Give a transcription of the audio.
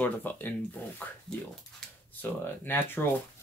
Sort of an in bulk deal. So natural.